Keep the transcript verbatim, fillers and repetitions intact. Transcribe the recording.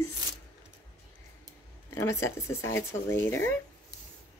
And I'm gonna set this aside till later.